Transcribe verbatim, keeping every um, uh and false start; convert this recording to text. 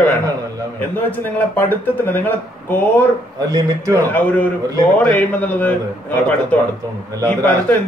വേണം. വേണം, എല്ലാം വേണം. എന്ന് വെച്ച് നിങ്ങളെ പഠിത്തത്തിന് നിങ്ങളെ കോർ ലിമിറ്റ് വേണം. ഒരു ഒരു ഒരു limit. Core aim എന്നുള്ളത് അതെ. നിങ്ങളെ പഠിത്തമാണ്. പഠിത്തമാണ്. അല്ലാതെ ഈ പഠിത്തം.